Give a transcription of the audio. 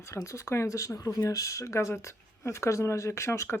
Francuskojęzycznych również gazet. W każdym razie książka.